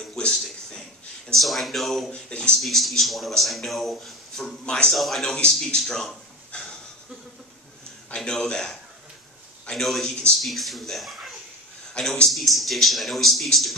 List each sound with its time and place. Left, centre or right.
0.3 s a sound: centre
1.4 s speech: centre
2.0 s speech: centre
2.5 s speech: centre
4.6 s speech: centre
4.9 s speech: centre
5.2 s a man's voice: centre
8.2 s speech: centre